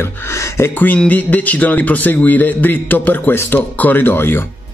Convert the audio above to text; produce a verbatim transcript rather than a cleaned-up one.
E quindi decidono di proseguire dritto per questo corridoio.